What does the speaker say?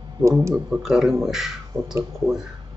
Грубый пока ремеш. Вот такой.